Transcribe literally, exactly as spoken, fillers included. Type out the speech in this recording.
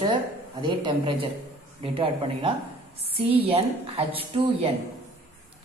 அதே temperature Ditto add பண்ணீங்கன்னா C N H two N.